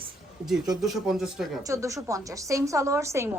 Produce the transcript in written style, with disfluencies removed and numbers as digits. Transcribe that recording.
জি, 1450 টাকা। 1450, same salwar, same.